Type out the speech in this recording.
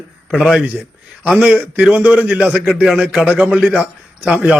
പിണറായി വിജയൻ. അന്ന് തിരുവനന്തപുരം ജില്ലാ സെക്രട്ടറിയാണ് കടകംപള്ളി.